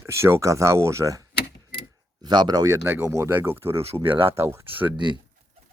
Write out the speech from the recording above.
Się okazało, że zabrał jednego młodego, który już umie latał 3 dni.